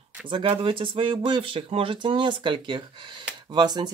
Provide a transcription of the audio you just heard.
Загадывайте своих бывших, можете нескольких. Вас